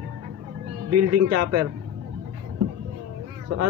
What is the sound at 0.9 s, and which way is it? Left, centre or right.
Speech, right.